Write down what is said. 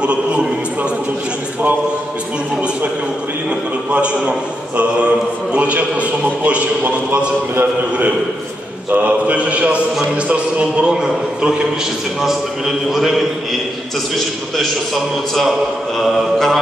Прокуратуру, Міністерство внутрішніх справ і Службу безпеки України передбачено величезна сума коштів, понад 20 мільярдів гривень. В той же час на Міністерство оборони трохи більше 17 мільйонів гривень, і це свідчить про те, що саме ця